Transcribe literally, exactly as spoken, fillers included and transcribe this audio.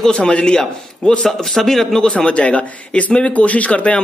को समझ लिया वो सभी रत्नों को समझ जाएगा। इसमें भी कोशिश करते हैं हम।